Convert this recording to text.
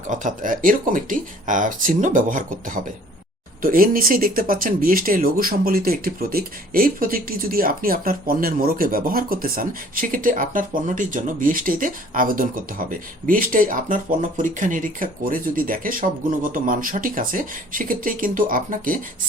অর্থাৎ এরকম একটি চিহ্ন ব্যবহার করতে হবে। তো এর নিচেই দেখতে পাচ্ছেন বিএসটিআই লোগো সম্বলিত একটি প্রতীক। এই প্রতীকটি যদি আপনি আপনার পণ্যের মোড়কে ব্যবহার করতে চান, সেক্ষেত্রে আপনার পণ্যটির জন্য বিএসটিআইতে আবেদন করতে হবে। বিএসটিআই আপনার পণ্য পরীক্ষা নিরীক্ষা করে যদি দেখে সব গুণগত মান সঠিক আছে, সেক্ষেত্রেই কিন্তু আপনাকে